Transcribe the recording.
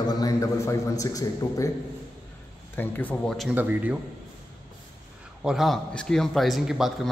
99551682 पे। Thank you for watching the video. और हाँ, इसकी हम प्राइसिंग की बात करना।